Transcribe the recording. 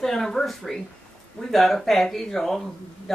Anniversary, we got a package all